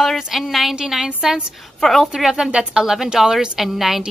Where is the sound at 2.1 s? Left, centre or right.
Centre.